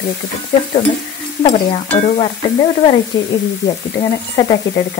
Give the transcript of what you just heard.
ഇട്ടിട്ട് ജസ്റ്റ് ഒന്ന് എന്താ പറയുക, ഒരു വരട്ടിന്റെ ഒരു വെറൈറ്റി രീതിയാക്കിയിട്ട് ഇങ്ങനെ സെറ്റാക്കിയിട്ട് എടുക്കാം.